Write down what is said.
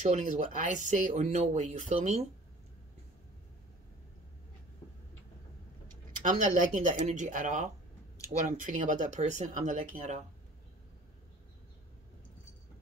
Controlling is what I say or no way, you feel me? I'm not liking that energy at all. What I'm feeling about that person, I'm not liking at all.